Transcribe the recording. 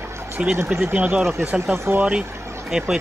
Si vede un pezzettino d'oro che salta fuori e poi.